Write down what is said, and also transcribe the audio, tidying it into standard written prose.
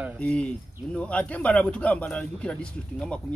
Ate Mbarara, bwe tugamba Mbarara, jjukira district nga makumi.